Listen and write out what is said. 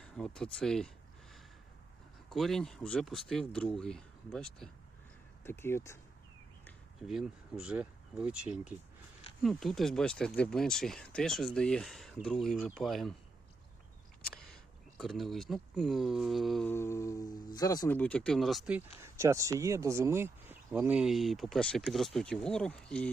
От оцей корінь вже пустив другий. Бачите, такий от він вже величенький. Ну, тут ось, бачите, де менший, теж ось дає другий вже пагін. Корневий. Ну, зараз вони будуть активно рости. Час ще є до зими. Вони, по-перше, підростуть і вгору, і